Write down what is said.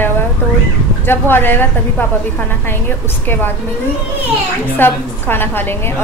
हुआ है, तो जब वो आ जाएगा तभी पापा भी खाना खाएंगे, उसके बाद में ही सब खाना खा लेंगे।